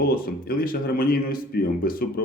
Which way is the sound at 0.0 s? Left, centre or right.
Left.